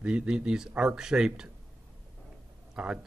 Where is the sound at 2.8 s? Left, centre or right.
Centre.